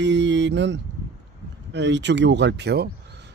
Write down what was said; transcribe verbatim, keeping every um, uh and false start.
여기는 이쪽이 오갈피요.